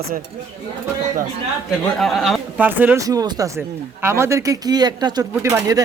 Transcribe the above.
আছে। তারপর পার্সেলের সুব্যবস্থা আছে। আমাদেরকে কি একটা চটপটি বানিয়ে দেয়?